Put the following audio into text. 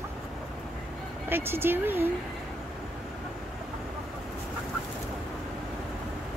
What you doing?